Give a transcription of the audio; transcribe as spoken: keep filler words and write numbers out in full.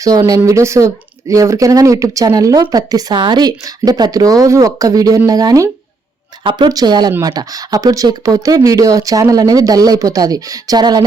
So నేను videos ఎవరికైనా కానీ యూట్యూబ్ ఛానల్లో ప్రతిసారి, అంటే ప్రతిరోజు ఒక్క వీడియో అన్నా కానీ అప్లోడ్ చేయాలన్నమాట. అప్లోడ్ చేయకపోతే వీడియో ఛానల్ అనేది డల్ అయిపోతుంది. ఛానల్ అనేది.